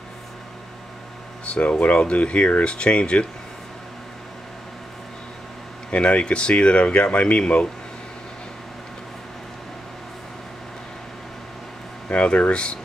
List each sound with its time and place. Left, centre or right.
1.4 s speech: left
5.9 s speech: left
12.1 s speech: left